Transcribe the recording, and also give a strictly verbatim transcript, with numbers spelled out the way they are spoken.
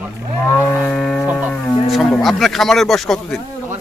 সম্ভব। সম্ভব। আপনার খামারের বয়স কতদিন? আমার।